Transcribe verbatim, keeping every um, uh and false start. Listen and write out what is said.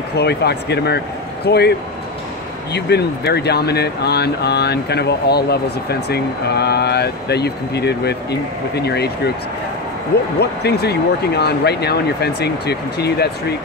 Chloe Fox-Gitomer. Chloe, you've been very dominant on, on kind of all levels of fencing uh, that you've competed with in, within your age groups. What, what things are you working on right now in your fencing to continue that streak?